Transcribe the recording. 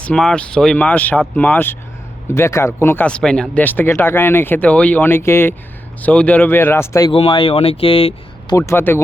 মাস, 6 মাস, 7 মাস বেকার, কোনো কাজ পাই না। দেশ থেকে টাকা এনে খেতে হয়। অনেকে সৌদি আরবের রাস্তায় ঘুমায়, অনেকে ফুটপাতে।